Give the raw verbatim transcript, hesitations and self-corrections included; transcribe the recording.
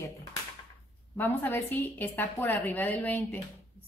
Vamos a ver si está por arriba del veinte.